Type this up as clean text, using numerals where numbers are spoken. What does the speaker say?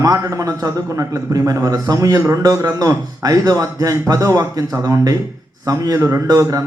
మాటను మనం చదువుకున్నట్లయితే ప్రియమైన వారు, సమూయేలు 2వ గ్రంథం 5వ అధ్యాయం 10వ వాక్యం చదవండి. సమూయేలు 2వ గ్రంథం.